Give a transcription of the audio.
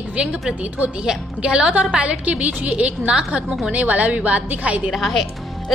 व्यंग्य प्रतीत होती है। गहलोत और पायलट के बीच ये एक ना खत्म होने वाला विवाद दिखाई दे रहा है।